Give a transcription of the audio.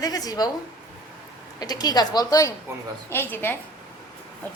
দেখেছিস বাবু, এটা কি গাছ বলতো? কোন গাছ? এই যে দেখ।